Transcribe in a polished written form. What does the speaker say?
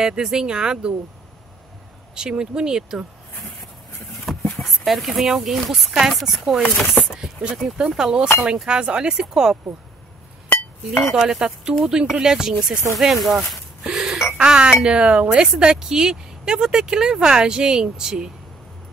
Desenhado. Achei muito bonito. Espero que venha alguém buscar essas coisas. Eu já tenho tanta louça lá em casa. Olha esse copo. Lindo, olha, tá tudo embrulhadinho. Vocês estão vendo, ó? Ah, não. Esse daqui eu vou ter que levar, gente.